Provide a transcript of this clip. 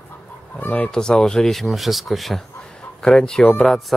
No i to założyliśmy, wszystko się kręci, obraca.